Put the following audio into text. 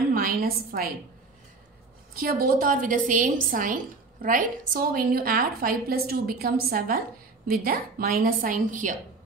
Minus 5. Here both are with the same sign, right? So when you add 5 plus 2 becomes 7 with the minus sign here.